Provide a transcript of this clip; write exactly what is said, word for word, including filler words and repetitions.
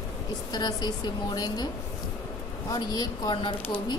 इस तरह से इसे मोड़ेंगे और ये कॉर्नर को भी।